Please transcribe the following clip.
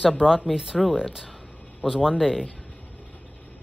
That brought me through it was one day.